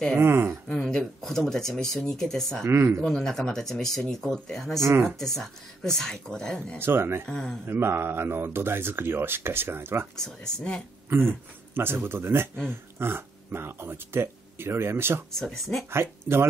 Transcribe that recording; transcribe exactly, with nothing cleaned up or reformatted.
、うんうん、で子供たちも一緒に行けてさ、うんこの仲間たちも一緒に行こうって話になってさ、これ最高だよね。そうだね。うんまあ、あの、土台作りをしっかりしていかないとな。そうですね。うん。まあ、そういうことでね。うん。うん。まあ、思い切っていろいろやりましょう。そうですね。はい。どうも。